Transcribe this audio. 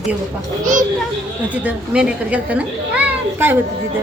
देव बाप्पा. मग तिथं मेंढ्याकडे गेलता ना, काय होतं तिथं?